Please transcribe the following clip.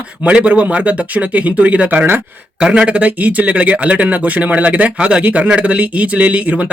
ಮಳೆ ಬರುವ ಮಾರ್ಗ ದಕ್ಷಿಣಕ್ಕೆ ಹಿಂತಿರುಗಿದ ಕಾರಣ ಕರ್ನಾಟಕದ ಈ ಜಿಲ್ಲೆಗಳಿಗೆ ಅಲರ್ಟ್ ಅನ್ನ ಘೋಷಣೆ ಮಾಡಲಾಗಿದೆ. ಹಾಗಾಗಿ ಕರ್ನಾಟಕದಲ್ಲಿ ಈ ಜಿಲ್ಲೆಯಲ್ಲಿ ಇರುವಂತಹ